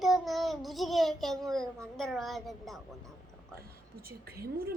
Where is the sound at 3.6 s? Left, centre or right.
Right.